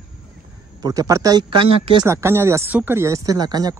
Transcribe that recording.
Porque aparte hay caña que es la caña de azúcar y esta es la caña.